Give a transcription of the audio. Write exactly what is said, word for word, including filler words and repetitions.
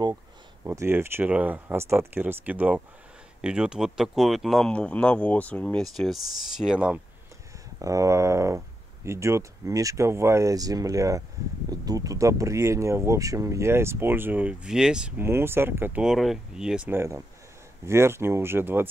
Вот я вчера остатки раскидал. Идет вот такой вот навоз вместе с сеном. Идет мешковая земля, идут удобрения. В общем, я использую весь мусор, который есть на этом. Верхний уже двадцать.